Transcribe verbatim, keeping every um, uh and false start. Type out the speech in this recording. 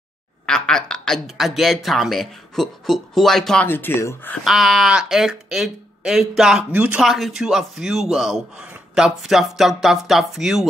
I, I, I, again, Tommy, who, who, who I talking to? Uh, it, it, it, uh, you talking to a Fugo. The, the, the, the, the Fugo.